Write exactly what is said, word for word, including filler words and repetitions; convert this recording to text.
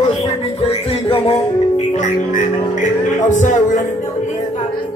Free B K T, come on. I'm sorry we don't.